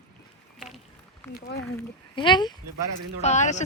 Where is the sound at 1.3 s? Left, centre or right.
Left.